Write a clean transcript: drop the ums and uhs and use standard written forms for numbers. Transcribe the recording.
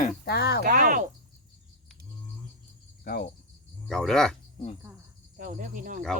เก้า เก้า เก้า เก้าเด้อ เก้าเด้อพี่น้อง เก้า